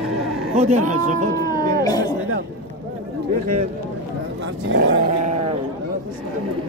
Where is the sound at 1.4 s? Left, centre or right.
Centre.